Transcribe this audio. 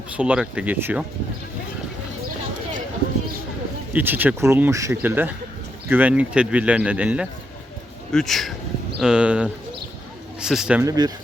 Yapısı olarak da geçiyor. İç içe kurulmuş şekilde güvenlik tedbirleri nedeniyle 3 sistemli bir.